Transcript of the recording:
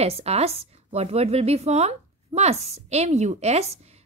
S, us. What word will be formed? Mus. M-U-S.